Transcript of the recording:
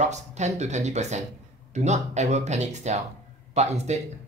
Drops 10 to 20%, do not ever panic sell, but instead